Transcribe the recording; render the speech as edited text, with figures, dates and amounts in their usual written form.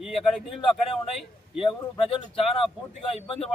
ఈ ఎక్కడ నీళ్లు అక్కడే ఉన్నాయి. ఎవరు ప్రజలు చాలా పూర్తిగా ఇబ్బంది.